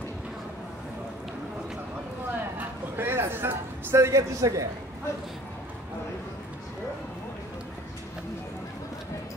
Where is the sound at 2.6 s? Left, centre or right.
Right.